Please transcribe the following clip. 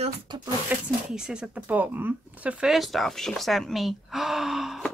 A couple of bits and pieces at the bottom. So first off, she sent me,